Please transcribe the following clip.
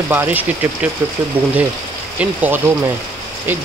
बारिश की tip tip tip tip बूंदें इन पौधों में एक।